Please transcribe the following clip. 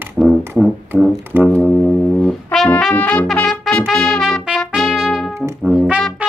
(no speech)